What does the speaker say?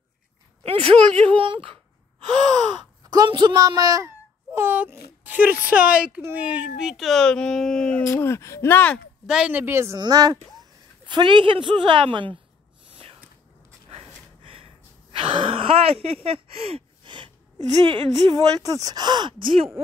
Entschuldigung. Komm zu Mama. Oh, verzeih mich, bitte. Na, deine Besen, na. Fliegen zusammen. Hi. Die wollte, die.